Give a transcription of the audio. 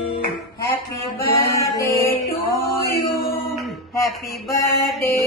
Happy birthday to you. Happy birthday.